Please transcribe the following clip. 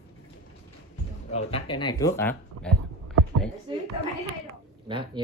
Rồi tắt cái này trước hả? Để. Đó.